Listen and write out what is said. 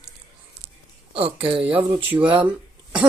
Okej, ja wróciłem.